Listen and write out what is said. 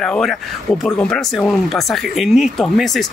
ahora o por comprarse un pasaje en estos meses.